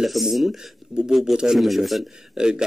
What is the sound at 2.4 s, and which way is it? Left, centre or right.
Speech, right.